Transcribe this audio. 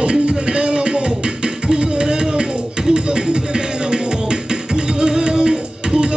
Who's an animal? Who's an animal? Who's an animal? Who's an animal? Who's